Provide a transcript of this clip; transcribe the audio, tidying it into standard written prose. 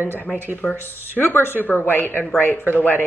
And my teeth were super, super white and bright for the wedding.